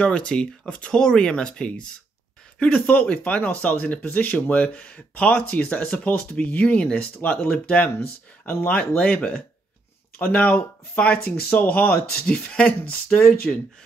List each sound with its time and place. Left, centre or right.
0.0 s speech: centre
13.1 s speech: left